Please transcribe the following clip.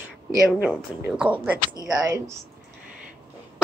Yeah, we're going to do called Betsy, guys.